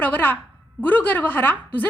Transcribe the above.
प्रवरा गुरुगर्वहरा तुझ.